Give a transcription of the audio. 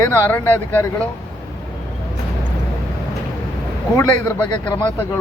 ಏನು ಅರಣ್ಯಾಧಿಕಾರಿಗಳು ಕೂಡಲೇ ಇದ್ರ ಬಗ್ಗೆ ಕ್ರಮ ತಗೊಳ್ಳಿ.